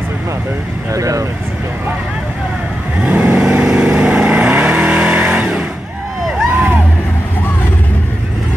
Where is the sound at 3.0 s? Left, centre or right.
Right.